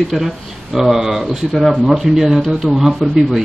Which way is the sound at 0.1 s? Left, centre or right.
Centre.